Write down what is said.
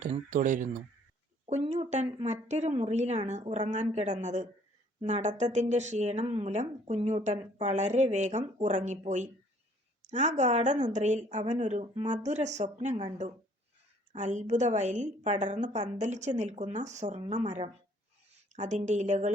തുടരുന്നു. കുഞ്ഞൂട്ടൻ മറ്റൊരു മുറിയിലാണ് ഉറങ്ങാൻ കിടന്നത്. നടത്തത്തിന്റെ ക്ഷീണം മൂലം കുഞ്ഞൂട്ടൻ വളരെ വേഗം ഉറങ്ങിപ്പോയി. ആ ഗാഢനിദ്രയിൽ അവനൊരു മധുര സ്വപ്നം കണ്ടു. അത്ഭുതവയലിൽ പടർന്ന് പന്തലിച്ചു നിൽക്കുന്ന സ്വർണ്ണമരം. അതിന്റെ ഇലകൾ.